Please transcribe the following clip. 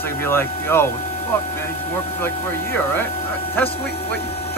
I could be like, yo, what the fuck, man? You work for like for a year, right? All right, test what.